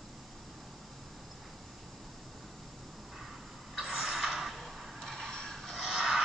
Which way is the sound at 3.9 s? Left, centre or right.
Centre.